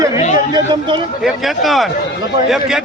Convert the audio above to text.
151, 1.